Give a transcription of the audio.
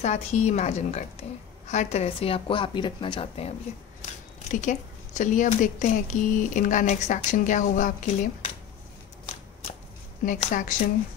साथ ही इमेजिन करते हैं, हर तरह से आपको हैप्पी रखना चाहते हैं अब ये, ठीक है। चलिए अब देखते हैं कि इनका नेक्स्ट एक्शन क्या होगा आपके लिए। Next action.